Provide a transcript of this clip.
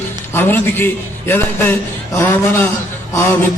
అభివృద్ధికి ఏదైతే మన.